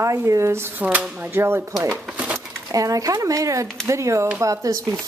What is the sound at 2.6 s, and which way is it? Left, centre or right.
Speech, right.